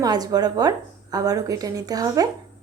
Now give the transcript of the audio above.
মাঝ বরাবর আবারও কেটে নিতে হবে।